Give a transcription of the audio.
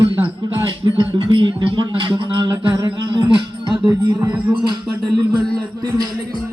കാറ്റ് കൊണ്ട് മീനും മണക്കും നാളെ കര കാണുമോ അതോ ഇരയാകുമോ? കടലിൽ വെള്ളത്തിൽ വലയ്ക്കുന്ന.